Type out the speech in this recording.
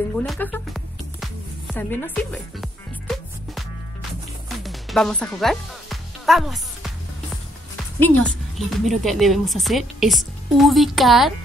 Tengo una caja. También nos sirve. ¿Viste? ¿Vamos a jugar? ¡Vamos! Niños, lo primero que debemos hacer es ubicar.